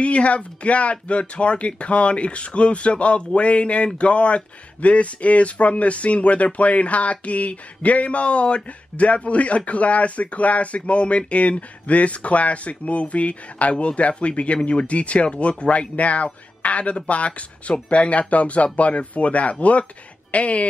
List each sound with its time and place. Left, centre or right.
0.0 s speech: left